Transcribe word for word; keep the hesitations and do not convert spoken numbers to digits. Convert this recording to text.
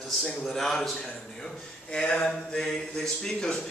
To single it out is kind of new. And they, they speak of